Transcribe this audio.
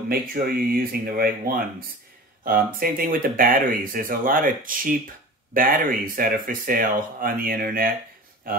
Make sure you're using the right ones. Same thing with the batteries. There's a lot of cheap batteries that are for sale on the internet.